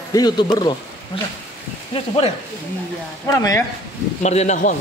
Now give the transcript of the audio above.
Dia YouTuber loh. Masa? Ini YouTuber ya? Iya. Apa namanya? Mardiana Huang.